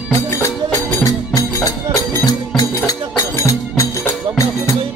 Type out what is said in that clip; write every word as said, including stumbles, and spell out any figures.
Lan bastırmayın.